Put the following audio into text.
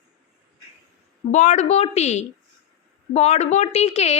বরবটি। বরবটিকে।